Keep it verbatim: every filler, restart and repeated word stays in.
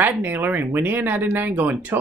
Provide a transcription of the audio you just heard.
Brad Naylor and went in at an angle and